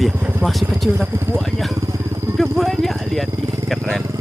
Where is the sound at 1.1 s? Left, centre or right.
Right.